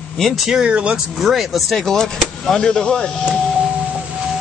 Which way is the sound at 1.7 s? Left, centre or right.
Centre.